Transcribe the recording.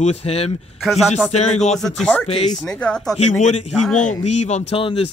With him, he's just Cause I thought the nigga was a staring off into space. carcass, nigga. I thought the nigga He wouldn't. He won't died. leave. I'm telling this.